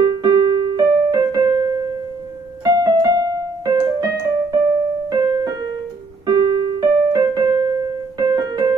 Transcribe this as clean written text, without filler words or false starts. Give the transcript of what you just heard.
(no speech)